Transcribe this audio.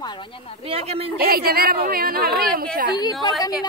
Mira que me Ey, de veras vamos a llevarnos al río, muchachos. Sí, porque a mí me